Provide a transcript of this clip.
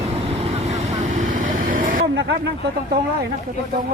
ก้มนะครับนั่งตัวตรงๆเลยนั่งตัวตรงๆ